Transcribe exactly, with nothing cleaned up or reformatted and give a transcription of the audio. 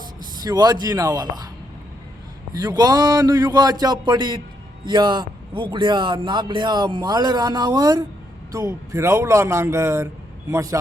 शिवाजी नावाला. युगानुयुगाच्या पडीत या उघड्या नागड्या माळरानावर तू फिरवला नांगर मशा.